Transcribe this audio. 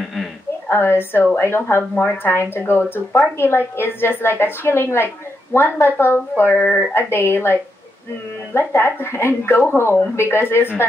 So I don't have more time to go to party. Like it's just like a chilling, like one bottle for a day, like that, and go home because it's